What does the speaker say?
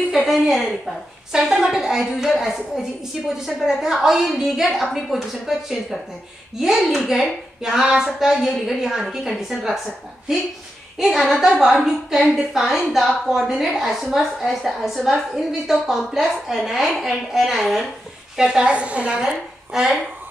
Cation या anionic part. Centre metal as usual इसी position पर रहता है और ये लिगेंड अपनी पोजीशन को एक्सचेंज करते हैं। ये लिगेंड यहाँ आ सकता है, ये लिगेंड यहाँ आने की कंडीशन रख सकता है, ठीक। In another word, you can define the coordinate isomers as the isomers in which the complex anion and anion, cation, anion and